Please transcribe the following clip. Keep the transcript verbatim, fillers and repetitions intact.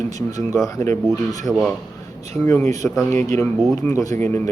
짐승과 하늘의 모든 새와 생명이 있어 땅에 기는 모든 것에게는.